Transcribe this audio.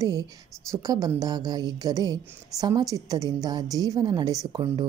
ಸುಖ ಬಂದಾಗ ಹಿಗ್ಗದೆ ಸಮಚಿತ್ತದಿಂದ ಜೀವನ ನಡೆಸಿಕೊಂಡು.